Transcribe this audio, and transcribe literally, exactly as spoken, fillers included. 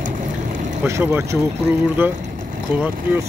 Paşabahçe vapuru burada konaklıyor.